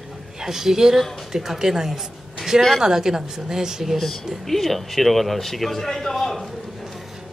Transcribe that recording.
いや、しげるって書けないんです。ひらがなだけなんですよね、しげるって。いいじゃん、ひらがなでしげるで。